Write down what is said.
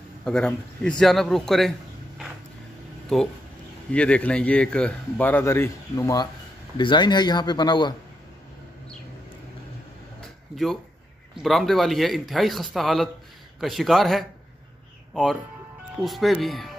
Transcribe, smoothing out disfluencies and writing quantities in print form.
अगर हम इस जानिब रुख करें तो ये देख लें, ये एक बारादरी नुमा डिज़ाइन है यहाँ पे बना हुआ। जो बरामदे वाली है इंतहाई खस्ता हालत का शिकार है और उस पर भी।